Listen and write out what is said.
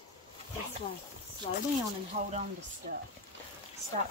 This way. Slow down and hold on to stuff. Stop.